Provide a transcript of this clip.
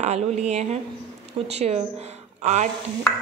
आलू लिए हैं, कुछ 8।